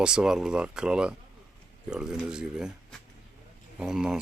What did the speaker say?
Var burada kralı gördüğünüz gibi. Ondan